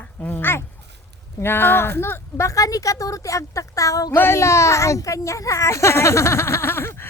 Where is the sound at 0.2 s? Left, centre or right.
Left.